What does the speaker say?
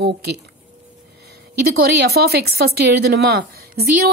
Okay, இதுக்கு ஒரு F of X first எழுதணுமா? 0.